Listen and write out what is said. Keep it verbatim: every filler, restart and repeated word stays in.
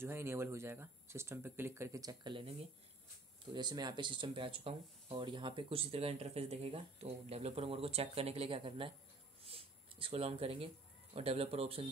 जो है इनेबल हो जाएगा। सिस्टम पे क्लिक करके चेक कर लेंगे। तो जैसे मैं यहाँ पे सिस्टम पे आ चुका हूँ और यहाँ पे कुछ इस तरह का इंटरफेस दिखेगा। तो डेवलपर मोड को चेक करने के लिए क्या करना है, इसको ऑन करेंगे और डेवलपर ऑप्शन।